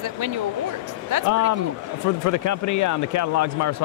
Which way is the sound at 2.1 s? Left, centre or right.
Left.